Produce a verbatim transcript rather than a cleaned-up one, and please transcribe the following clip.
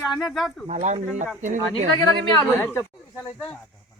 मला मी अनेकदा गेला की मी आलो.